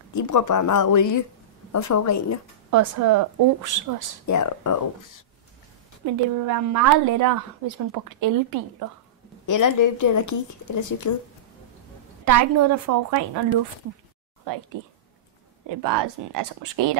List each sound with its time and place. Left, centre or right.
0.1 s a woman's voice: left
2.7 s a woman's voice: right
4.3 s a woman's voice: left
6.0 s a woman's voice: right
9.5 s a woman's voice: left
12.3 s a woman's voice: right
14.8 s speech: right
15.8 s speech: right